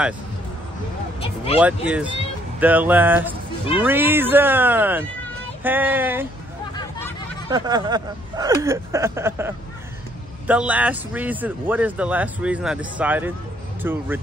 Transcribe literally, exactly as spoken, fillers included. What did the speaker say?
Guys, what is the last reason? Hey. The last reason, what is the last reason I decided to return?